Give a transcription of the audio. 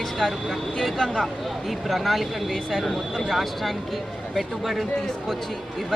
గారు ప్రత్యేకంగా ఈ ప్రణాళికను వేశారు. మొత్తం రాష్ట్రానికి పెట్టుబడులు తీసుకొచ్చి 20